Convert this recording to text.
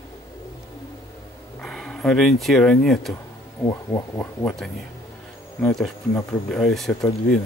Ориентира нету. О, вот они. Но это ж на проблему. А если отодвинуть?